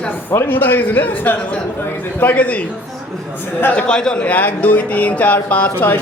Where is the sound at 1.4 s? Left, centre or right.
Centre.